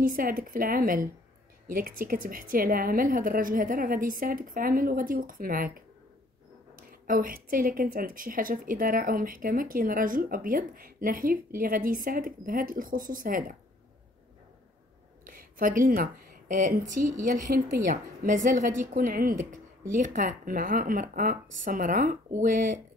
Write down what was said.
يساعدك في العمل. الا كنتي كتبحثي على عمل، هذا الرجل هذا راه غادي يساعدك في عمل وغادي يوقف معاك. او حتى الا كانت عندك شي حاجة في إدارة او محكمة، كاين رجل أبيض نحيف اللي غادي يساعدك بهذا الخصوص هذا. فقلنا انتي يا الحنطيه مازال غادي يكون عندك لقاء مع امرأة سمراء.